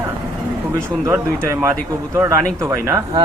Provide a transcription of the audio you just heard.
খুবই সুন্দর দুইটাই মাদি কবুতর, রানিং তো ভাই না?